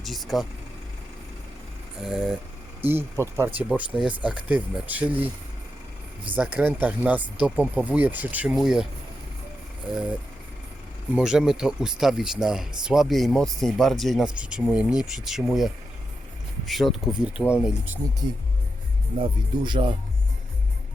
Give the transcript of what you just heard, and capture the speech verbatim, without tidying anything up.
Siedziska e, i podparcie boczne jest aktywne, czyli w zakrętach nas dopompowuje, przytrzymuje. E, Możemy to ustawić na słabiej, mocniej, bardziej nas przytrzymuje, mniej przytrzymuje. W środku wirtualne liczniki, nawi duża.